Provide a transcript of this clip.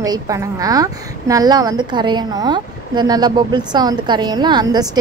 Wait பண்ணுங்கள். நல்லா வந்து கரையணும். இந்த நல்லா பபுள்ஸாக வந்து கரையும்ல, அந்த.